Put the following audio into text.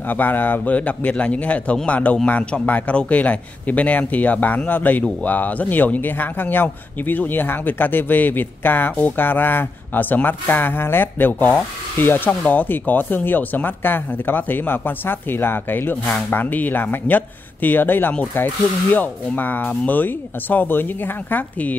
Và với đặc biệt là những cái hệ thống mà đầu màn chọn bài karaoke này thì bên em thì bán đầy đủ rất nhiều những cái hãng khác nhau, như ví dụ như hãng Việt KTV, Việt K, Okara, Smart K, Halet đều có. Thì trong đó thì có thương hiệu Smart K thì các bác thấy mà quan sát thì là cái lượng hàng bán đi là mạnh nhất. Thì đây là một cái thương hiệu mà mới so với những cái hãng khác thì.